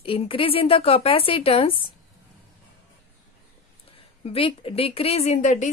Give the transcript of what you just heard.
Increase in the capacitance with decrease in the